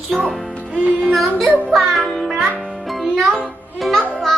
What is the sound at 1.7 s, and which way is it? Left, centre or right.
Music, centre.